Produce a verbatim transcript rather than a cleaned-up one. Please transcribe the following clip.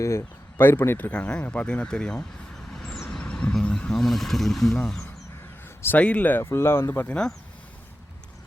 பயிர் பண்ணிகிட்ருக்காங்க. இங்கே பார்த்தீங்கன்னா தெரியும், ஆமணக்கு செடி இருக்குங்களா? சைடில் ஃபுல்லாக வந்து பார்த்திங்கன்னா.